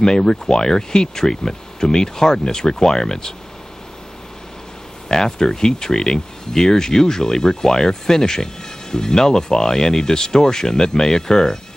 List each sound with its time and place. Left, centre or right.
0.0 s speech: left
5.0 s speech: left